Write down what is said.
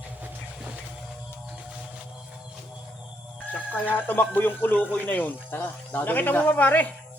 Siya kaya tumakbo yung kulukoy na yun. Tara, Nakita mo ba pare?